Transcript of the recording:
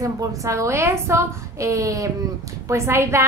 Desembolsado eso, pues hay.